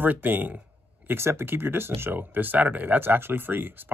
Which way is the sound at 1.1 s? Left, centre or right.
Right.